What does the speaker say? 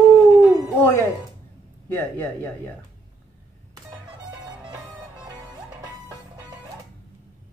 Oh yeah. Yeah.